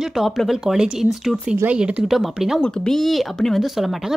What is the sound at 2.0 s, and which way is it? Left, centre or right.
Speech, centre.